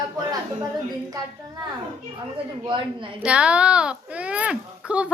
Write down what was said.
পর এত ভালো দিন কাটলো না, আমার কাছে ওয়ার্ড নাই। খুব।